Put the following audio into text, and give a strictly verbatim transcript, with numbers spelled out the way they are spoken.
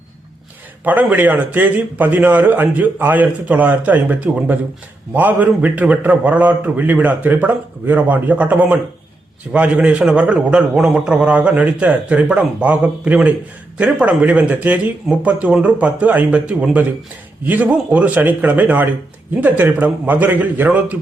படம் வெளியான தேதி பதினாறு அஞ்சு ஆயிரத்தி தொள்ளாயிரத்தி ஐம்பத்தி ஒன்பது. மாபெரும் வெற்றி பெற்ற வரலாற்று வெள்ளி விழா திரைப்படம் வீரபாண்டிய கட்டபொம்மன். சிவாஜி கணேசன் அவர்கள் உடல் ஊனமுற்றவராக நடித்த திரைப்படம் பாக பிரிவினை. திரைப்படம் வெளிவந்த தேதி முப்பத்தி ஒன்று பத்து ஐம்பத்தி ஒன்பது. இதுவும் ஒரு சனிக்கிழமை நாளே. இந்த திரைப்படம் மதுரையில் இருநூத்தி.